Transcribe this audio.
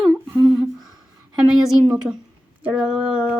Hemen yazayım notu.